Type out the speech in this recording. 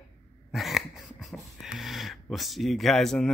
We'll see you guys in the